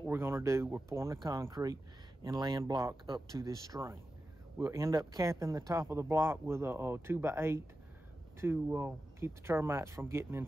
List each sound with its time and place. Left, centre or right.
0.0 s speech: centre